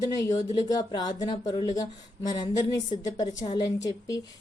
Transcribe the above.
యోధులుగా, ప్రార్థనా పరులుగా మనందరినీ సిద్ధపరచాలని చెప్పి.